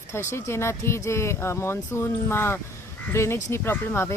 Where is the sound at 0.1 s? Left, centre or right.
Left.